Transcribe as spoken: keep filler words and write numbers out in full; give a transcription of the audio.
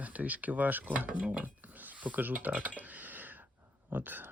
Трішки важко, ну, покажу так. От.